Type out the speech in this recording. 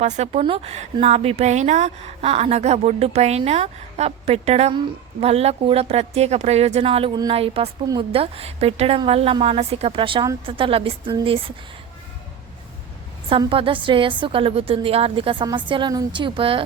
పసుపును నాభిపైన అనగా బొడ్డు పైన పెట్టడం వల్ల కూడా ప్రత్యేక ప్రయోజనాలు ఉన్నాయి. పసుపు ముద్ద పెట్టడం వల్ల మానసిక ప్రశాంతత లభిస్తుంది. సంపద, శ్రేయస్సు కలుగుతుంది. ఆర్థిక సమస్యల నుంచి.